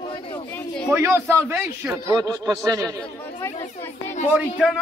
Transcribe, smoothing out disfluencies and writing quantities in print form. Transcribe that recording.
For your salvation. За твоето спасение. For eternal.